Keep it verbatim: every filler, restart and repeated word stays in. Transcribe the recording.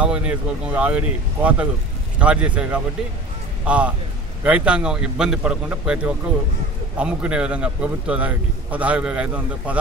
నియోజకవర్గంలో ఆల్రెడీ కోతలు స్టార్ట్ చేశారు కాబట్టి ఆ రైతాంగం ఇబ్బంది పడకుండా ప్రతి ఒక్కరూ అమ్ముకునే విధంగా ప్రభుత్వ ధరకి పదహారు వేల ఐదు వందల.